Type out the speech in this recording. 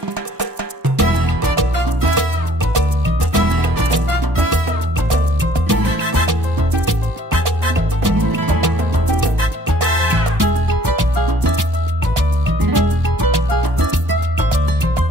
(no speech)